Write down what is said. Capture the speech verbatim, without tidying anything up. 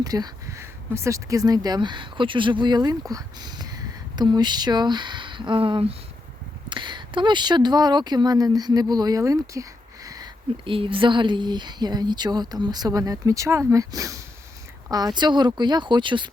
Ми все ж таки знайдемо. Хочу живу ялинку, тому що, е, тому що два роки в мене не було ялинки. І взагалі я нічого там особо не відмічала. Ми. А цього року я хочу.